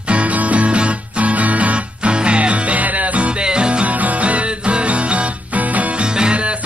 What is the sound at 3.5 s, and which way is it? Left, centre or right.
Music, right.